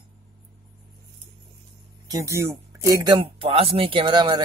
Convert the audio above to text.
क्योंकि एकदम पास में कैमरा में।